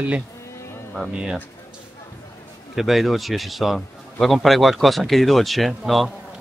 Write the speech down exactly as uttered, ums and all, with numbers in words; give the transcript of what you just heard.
Mamma mia, che bei dolci che ci sono. Vuoi comprare qualcosa anche di dolce? No?